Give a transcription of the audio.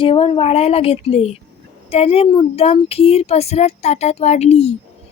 जेवण वाढायला घेतले. त्याने मुद्दाम खीर पसरट ताटात वाढली.